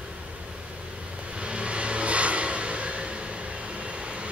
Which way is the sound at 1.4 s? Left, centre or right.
Right.